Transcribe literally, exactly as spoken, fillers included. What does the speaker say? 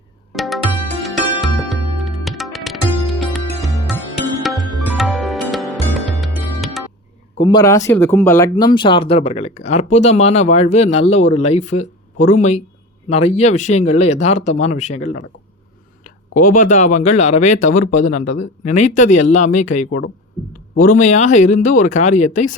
கும்பராசி அல்லது கும்ப லக்னம் சார்ந்தவர்களுக்கு அற்புதமான வாழ்வு, நல்ல ஒரு லைஃபு, பொறுமை, நிறைய விஷயங்களில் யதார்த்தமான விஷயங்கள் நடக்கும். கோபதாபங்கள் அறவே தவிர்ப்பது நன்றது. நினைத்தது எல்லாமே கைகூடும். பொறுமையாக இருந்து ஒரு காரியத்தை.